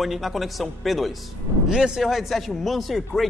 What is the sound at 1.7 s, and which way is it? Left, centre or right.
Speech, centre.